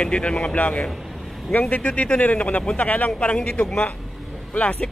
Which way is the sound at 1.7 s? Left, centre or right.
Left.